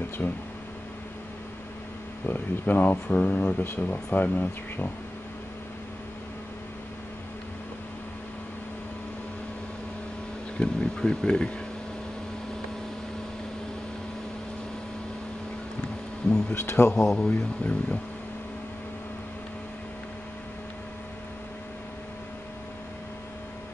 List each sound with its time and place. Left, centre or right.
0.2 s speech: left
2.2 s speech: left
10.6 s speech: centre
16.3 s speech: centre
16.5 s a man's voice: left
17.0 s speech: centre
17.3 s speech: left